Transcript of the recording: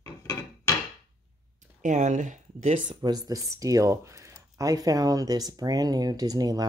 And this was the steal. I found this brand new Disney